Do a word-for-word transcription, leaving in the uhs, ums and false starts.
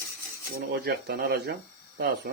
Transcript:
Bunu ocaktan alacağım. Daha sonra.